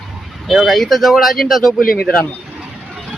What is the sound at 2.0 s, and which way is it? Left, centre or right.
Speech, centre.